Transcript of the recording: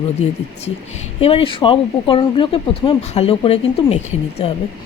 দিয়ে দিচ্ছি। এবারে সব উপকরণগুলোকে প্রথমে ভালো করে কিন্তু মেখে নিতে হবে।